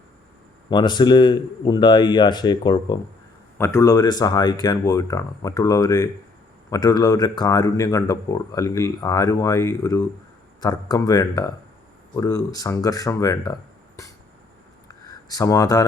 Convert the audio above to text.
മനസ്സിൽ ഉണ്ടായ ഈ ആശയക്കുഴപ്പം മറ്റുള്ളവരെ സഹായിക്കാൻ പോയിട്ടാണ്. മറ്റുള്ളവരുടെ കാരുണ്യം കണ്ടപ്പോൾ, അല്ലെങ്കിൽ ആരുമായി ഒരു തർക്കം വേണ്ട, ഒരു സംഘർഷം വേണ്ട, സമാധാനം.